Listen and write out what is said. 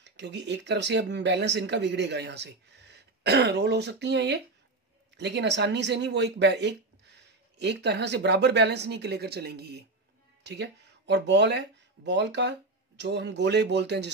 क्योंकि एक तरफ से अब बैलेंस इनका बिगड़ेगा, यहाँ से रोल हो सकती हैं ये, लेकिन आसानी से नहीं, वो एक तरह से बराबर बैलेंस नहीं लेकर चलेंगी ये, ठीक है। और बॉल है, बॉल का जो हम गोले बोलते हैं।